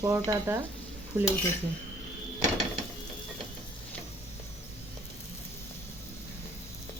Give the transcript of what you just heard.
পরোটাটা ফুলে উঠেছে।